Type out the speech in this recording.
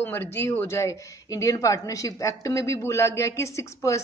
मर्जी हो जाए। Indian partnership act में भी बोला गया कि 6%